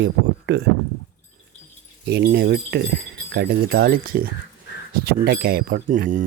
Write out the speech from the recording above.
போட்டு எண்ணெய் விட்டு கடுகு தாளித்து சுண்டைக்காயை போட்டு.